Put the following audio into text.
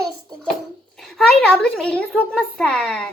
İsteyeceğim. Hayır ablacığım, elini sokma sen.